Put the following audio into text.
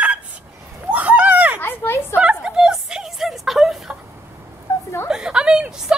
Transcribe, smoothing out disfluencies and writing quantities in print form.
What? I play soccer. Basketball season's over. It's not. I mean,